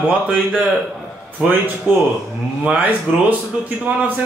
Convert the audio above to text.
Moto ainda foi, tipo, mais grosso do que de uma